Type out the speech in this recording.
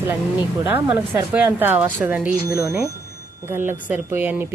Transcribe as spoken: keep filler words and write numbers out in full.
అన్నీ కూడా మనకు సరిపోయేంత వస్తుందండి. ఇందులోనే గల్లకు సరిపోయే అన్ని.